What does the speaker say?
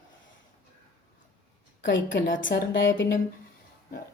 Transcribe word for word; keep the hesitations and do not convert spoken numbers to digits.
കഴിക്കല്ലോ. അച്ചാറുണ്ടായാൽ പിന്നെ.